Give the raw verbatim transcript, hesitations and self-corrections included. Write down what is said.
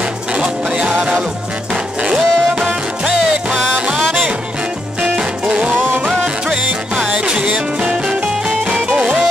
Woman, take my money. Woman, drink my gin.